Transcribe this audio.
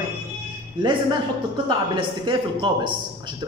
لازم بقى نحط قطع بلاستيكيه في القابس عشان تبقى.